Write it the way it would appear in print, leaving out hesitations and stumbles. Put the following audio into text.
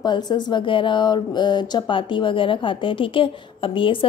Pulses वगैरह और चपाती वगैरह खाते हैं, ठीक है। अब ये सब।